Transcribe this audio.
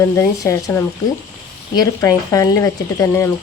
വെന്തതിന് ശേഷം നമുക്ക് ഈ ഒരു ഫ്രൈ പാനിൽ വെച്ചിട്ട് തന്നെ നമുക്ക്.